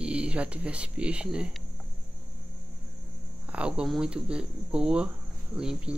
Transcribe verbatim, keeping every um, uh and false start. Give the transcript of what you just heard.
Já tivesse peixe, né? Água muito bem, boa, limpinha.